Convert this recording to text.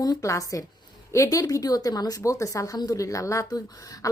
ক্লাসের? এদের ভিডিওতে মানুষ বলতেছে আলহামদুলিল্লাহ, আল্লাহ তুই।